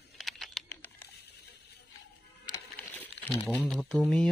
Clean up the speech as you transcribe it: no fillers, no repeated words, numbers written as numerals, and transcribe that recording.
বন্ধু তুমি।